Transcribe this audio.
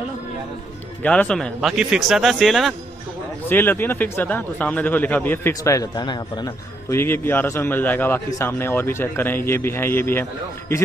1100 में। बाकी फिक्स रहता है, सेल है ना, सेल रहती है ना, फिक्स रहता है। तो सामने देखो लिखा भी है, फिक्स प्राइस रहता है ना यहाँ पर, है ना। तो ये 1100 में मिल जाएगा। बाकी सामने और भी चेक करें, ये भी है, ये भी है। इसी।